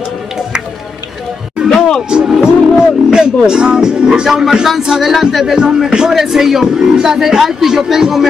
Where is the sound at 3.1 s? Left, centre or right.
Centre.